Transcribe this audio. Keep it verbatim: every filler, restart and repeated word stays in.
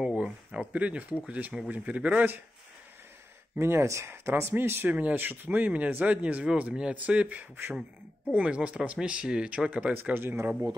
Новую. А вот переднюю втулку здесь мы будем перебирать, менять трансмиссию, менять шатуны, менять задние звезды, менять цепь. В общем, полный износ трансмиссии. Человек катается каждый день на работу.